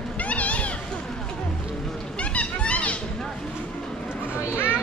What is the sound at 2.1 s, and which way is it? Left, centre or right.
Children playing, left.